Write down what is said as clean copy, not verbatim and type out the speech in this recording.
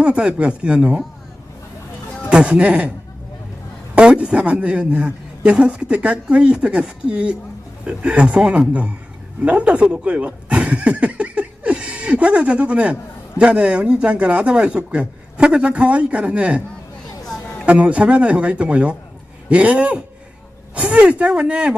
のタイプが好きなの？私ね、王子様のような優しくてかっこいい人が好き。あ、そうなんだ。なんだその声は。さくらちゃんちょっとね、じゃあね、お兄ちゃんからアドバイスしとくから。さくらちゃん可愛いからね、喋らない方がいいと思うよ。ええー、失礼しちゃうわね。